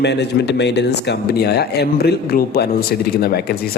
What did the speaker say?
Management maintenance കമ്പനിയായ എംബ്രിൽ group announce ചെയ്തിരിക്കുന്ന vacancies.